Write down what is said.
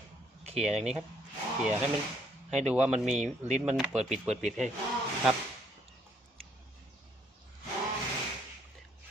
เขี่ยอย่างนี้ครับเขี่ยให้มันให้ดูว่ามันมีลิ้นมันเปิดปิดเปิดปิดให้ครับ